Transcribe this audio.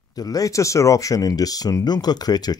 The latest eruption in the Sundhnúka crater